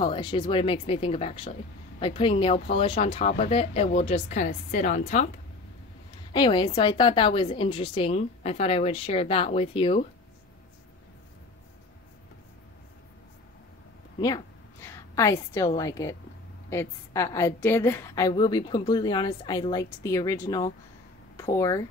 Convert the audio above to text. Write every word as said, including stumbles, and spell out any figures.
Polish is what it makes me think of, actually. Like putting nail polish on top of it, it will just kind of sit on top. Anyway, so I thought that was interesting. I thought I would share that with you. Yeah, I still like it. It's, I, I did, I will be completely honest, I liked the original pour.